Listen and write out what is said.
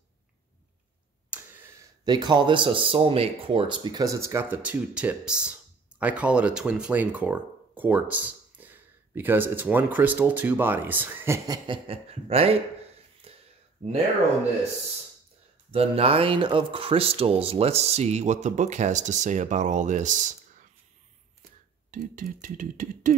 They call this a soulmate quartz because it's got the two tips. I call it a twin flame quartz because it's one crystal, two bodies. Right? Narrowness. The Nine of Crystals. Let's see what the book has to say about all this.